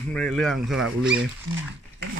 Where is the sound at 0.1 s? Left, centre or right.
Centre.